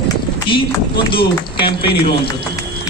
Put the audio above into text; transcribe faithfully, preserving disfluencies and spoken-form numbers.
ಈ ಒಂದು ಕ್ಯಾಂಪೇನ್ ಇರುವಂಥದ್ದು.